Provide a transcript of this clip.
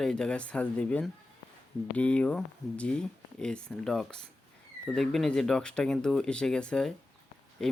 এই জায়গায় সার্চ দিবেন DOGS dogs. তো দেখবেন এই যে ডগসটা কিন্তু এসে গেছে। এই।